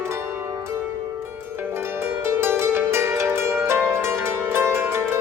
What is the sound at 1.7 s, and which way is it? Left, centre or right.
Pizzicato, right.